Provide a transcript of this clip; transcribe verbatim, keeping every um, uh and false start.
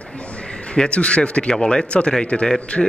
Jetzt aussieht auf der Diavolezza, da habt ihr dort